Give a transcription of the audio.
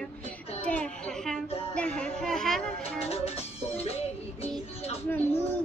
Maybe.